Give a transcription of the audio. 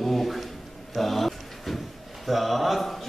Звук. Так. Так.